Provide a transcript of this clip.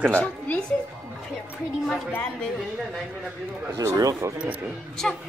Coconut. Chuck, this is pretty much bamboo. Is it a real coconut too? Chuck.